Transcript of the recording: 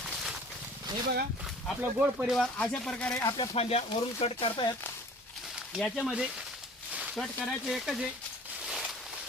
हे बघा, आपला गोड परिवार अशा प्रकारे आपल्या फांद्या वरून कट करतायत. याच्यामध्ये कट करायचं एकच आहे.